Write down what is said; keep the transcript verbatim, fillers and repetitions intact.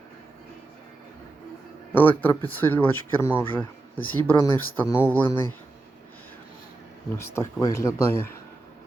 Електропідсилювач керма вже зібраний, встановлений. Ось так виглядає.